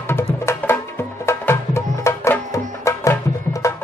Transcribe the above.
(no speech)